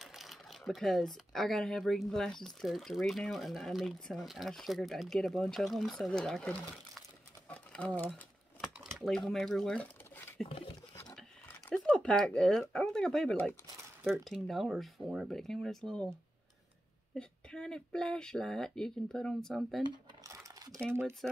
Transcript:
Because I gotta have reading glasses to read now, and I need some. I figured I'd get a bunch of them so that I could leave them everywhere. This little pack, I don't think I paid but like $13 for it, but it came with this tiny flashlight you can put on something. It came with some.